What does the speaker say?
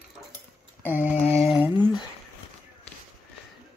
And